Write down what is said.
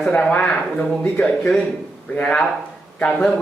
แสดงว่าอุณหภูมิที่เกิดขึ้นเป็นไงครับ การเพิ่ม